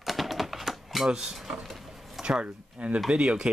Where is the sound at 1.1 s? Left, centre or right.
Centre.